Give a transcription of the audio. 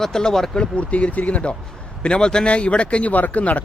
ഭാഗത്തുള്ള വർക്കുകൾ പൂർത്തീകരിച്ചിരിക്കുന്നു കേട്ടോ. പിന്നെ അതുപോലെ തന്നെ ഇവിടെയൊക്കെ ഇനി വർക്ക് നടക്കും.